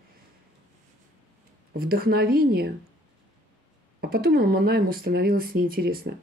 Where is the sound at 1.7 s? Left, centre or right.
Right.